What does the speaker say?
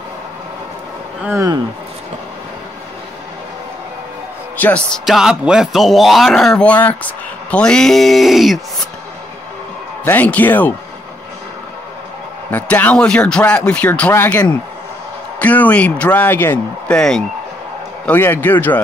Just stop with the waterworks, please! Thank you! Now down with your dragon, gooey dragon thing. Oh yeah, Goodra.